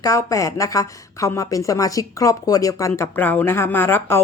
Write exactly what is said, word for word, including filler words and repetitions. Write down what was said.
เก้าแปด นะคะ เข้ามาเป็นสมาชิกครอบครัวเดียวกันกับเรานะคะ มารับเอา